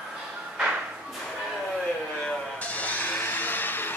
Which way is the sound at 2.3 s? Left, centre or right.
Left.